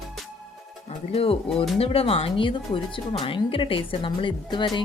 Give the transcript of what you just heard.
അതിൽ ഒന്നിവിടെ വാങ്ങിയത് പൊരിച്ചപ്പോൾ ഭയങ്കര ടേസ്റ്റാണ്. നമ്മൾ ഇതുവരെയും.